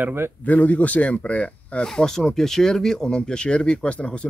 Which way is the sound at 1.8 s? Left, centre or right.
Centre.